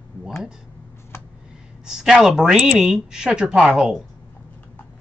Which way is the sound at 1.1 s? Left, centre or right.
Left.